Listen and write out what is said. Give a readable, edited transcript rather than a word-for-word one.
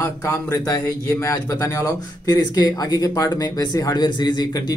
काम रहता है, ये मैं आज बताने वाला हूँ। फिर इसके आगे के पार्ट में वैसे hardware series continue.